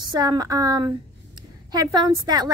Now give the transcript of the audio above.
Some headphones that